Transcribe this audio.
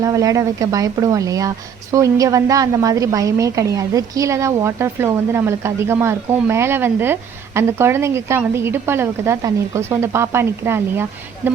விளையாட வைக்க பயப்படுவோம் இல்லையா? ஸோ இங்கே வந்தால் அந்த மாதிரி பயமே கிடையாது. கீழே தான் வாட்டர் ஃப்ளோ வந்து நம்மளுக்கு அதிகமாக இருக்கும். மேலே வந்து அந்த குழந்தைங்களுக்குலாம் வந்து இடுப்பளவுக்கு தான் தண்ணி இருக்கும். ஸோ அந்த பாப்பா நிற்கிறா இல்லையா, இந்த.